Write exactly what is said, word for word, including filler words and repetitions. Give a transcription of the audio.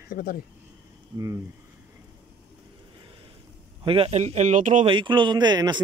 Secretario. Mm. Oiga, el, el otro vehículo, ¿dónde? En la